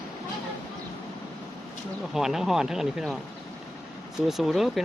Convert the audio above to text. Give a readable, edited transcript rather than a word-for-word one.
ฮ้อนทั้งฮ้อนทั้งอันนี้พี่น้อง สู้ๆ เด้อพี่